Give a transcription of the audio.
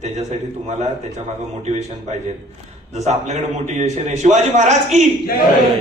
त्याच्यासाठी तुम्हाला त्याच्या मागे मोटिवेशन पाहिजे. जसं आपल्याकडे मोटिवेशन आहे, शिवाजी महाराज की.